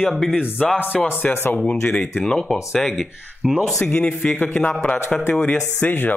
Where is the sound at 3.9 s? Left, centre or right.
Left.